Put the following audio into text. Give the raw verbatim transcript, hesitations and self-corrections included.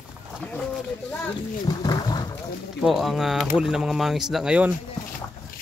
Po ang uh, huli ng mga mangisda ngayon.